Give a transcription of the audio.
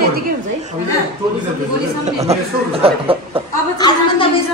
यतिकै हुन्छ है। अब।